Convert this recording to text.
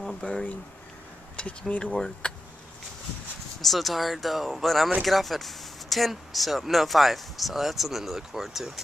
Burry taking me to work. I'm so tired though, but I'm gonna get off at 10, so no, 5. So that's something to look forward to.